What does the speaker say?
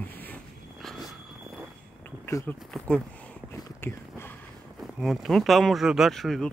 Тут что-то такое. Такие. Вот, ну там уже дальше идут.